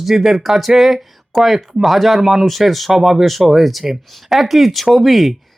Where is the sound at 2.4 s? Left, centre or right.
Centre.